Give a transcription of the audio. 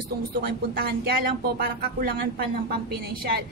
Gustong-gusto kayong puntahan. Kaya lang po, parang kakulangan pa ng pampinansyal.